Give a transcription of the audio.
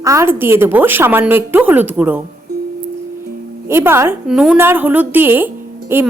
আর দিয়ে দেবো সামান্য একটু হলুদ গুঁড়ো। এবার নুন আর হলুদ দিয়ে এই